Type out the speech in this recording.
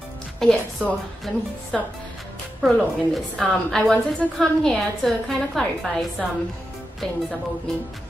Yeah, so let me stop prolonging this. I wanted to come here to kind of clarify some things about me.